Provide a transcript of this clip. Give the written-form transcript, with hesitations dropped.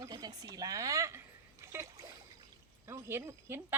มันก็จังสี่ละ เอาเห็นตา